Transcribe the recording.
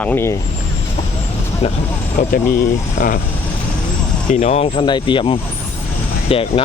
ลังนี่ นะครับก็จะมี พี่น้องท่านใดเตรียม แจกน้